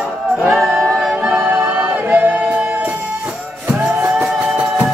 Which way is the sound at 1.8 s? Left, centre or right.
Right.